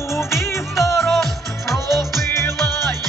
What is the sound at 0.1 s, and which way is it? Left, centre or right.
Music, left.